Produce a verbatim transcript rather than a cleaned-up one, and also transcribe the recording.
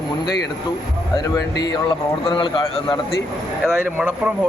മുൻകൈ എടുത്തു. അതിനുവേണ്ടിയുള്ള പ്രവർത്തനങ്ങൾ നടത്തി. ഏതായാലും മണപ്പുറം.